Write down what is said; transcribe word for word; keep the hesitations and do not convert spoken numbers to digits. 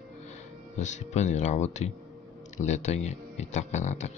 Расипани работи, летање и така натака.